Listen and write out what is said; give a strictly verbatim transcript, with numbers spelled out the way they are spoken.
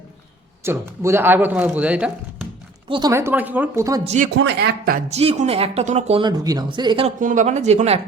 চলো বোঝা, আরেকবার তোমাদের বোঝা এটা। প্রথমে তোমরা কী করো, প্রথমে যে কোনো একটা যে কোনো একটা তোমরা কর্নার ঢুকিয়ে নাও। সে এখানে কোনো ব্যাপার নেই, যে কোনো একটা।